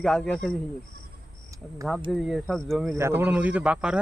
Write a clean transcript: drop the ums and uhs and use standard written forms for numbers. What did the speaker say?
গাছ গাছালি হয়ে গেছে, ঝাঁপ দিয়ে গিয়ে সব জমি। এত বড় নদীতে বাঘ পার হয়?